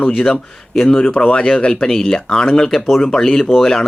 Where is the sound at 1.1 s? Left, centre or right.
Left.